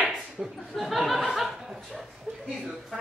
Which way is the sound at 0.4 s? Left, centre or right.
Right.